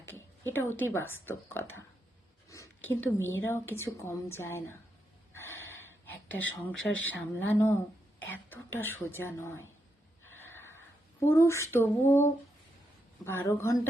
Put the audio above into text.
এটা অতি বাস্তব কথা। কিন্তু মেয়েরাও কিছু কম যায় না। একটা সংসার সামলানো এতটা সোজা নয়। পুরুষ তবুও 12 ঘন্টা।